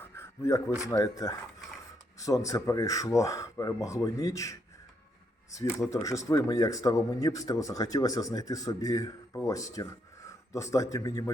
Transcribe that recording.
Ну, як ви знаєте, сонце перейшло, перемогло ніч. Світло торжествує, мені, як старому ніпстеру, захотілося знайти собі простір. Достатньо мінімалістичний.